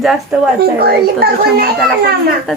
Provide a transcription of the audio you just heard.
जास्त वाचायला येतो, त्याच्यामुळे त्याला कोण घेतच.